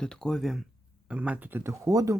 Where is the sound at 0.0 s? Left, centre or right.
Centre.